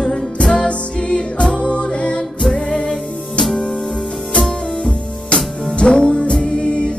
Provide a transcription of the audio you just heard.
Dusty, old and gray. Don't leave.